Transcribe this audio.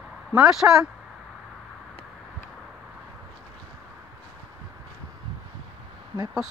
Маша! Не.